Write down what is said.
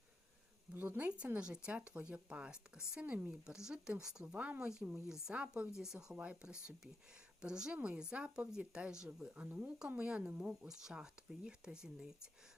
Блудниця на життя твоє пастка. Сину мій, бережи тим слова мої, мої заповіді заховай при собі. Бережи мої заповіді та й живи, а наука моя немов в очах твоїх та зіниць.